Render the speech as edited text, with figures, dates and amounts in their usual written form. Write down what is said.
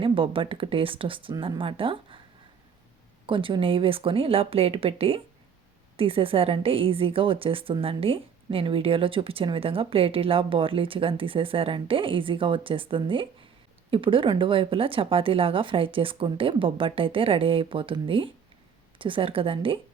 బొబ్బట్టుకు taste వస్తుందన్నమాట. కొంచెం నెయ్యి వేసుకొని ఇలా ప్లేట్ పెట్టి తీసేసారంటే ఈజీగా వచ్చేస్తుందండి. నేను వీడియోలో చూపించిన విధంగా ప్లేట్ ఇలా బోర్లీ చికెన్ తీసేసారంటే ఈజీగా వచ్చేస్తుంది. ఇప్పుడు రెండు వైపులా చపాతీలాగా ఫ్రై చేసుకుంటే బొబ్బట్టు అయితే రెడీ అయిపోతుంది. చూసారు కదండి.